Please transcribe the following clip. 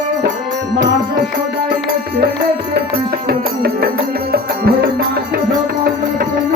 মা যশোদায় নেচে নেচে কৃষ্ণ তুলে দিল। মা যশোদায় নেচে।